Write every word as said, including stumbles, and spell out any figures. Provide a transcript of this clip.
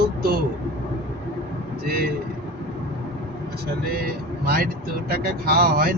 বলতো যে আসলে মায়ের তো টাকা খাওয়া হয়।